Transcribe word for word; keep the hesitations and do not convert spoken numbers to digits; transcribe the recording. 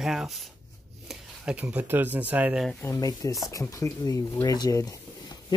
Half. I can put those inside there and make this completely rigid.